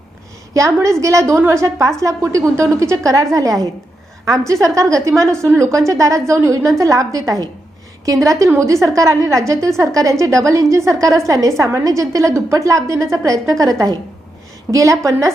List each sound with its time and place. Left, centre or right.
0.5 s a woman's voice: right